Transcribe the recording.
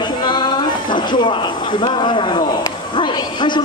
します。さあ今日は熊谷の、はい、最初。